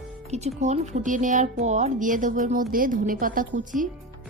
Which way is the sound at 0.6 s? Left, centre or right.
Right.